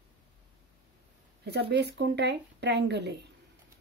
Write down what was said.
ह्याचा बेस कोणता आहे? ट्रायंगल आहे.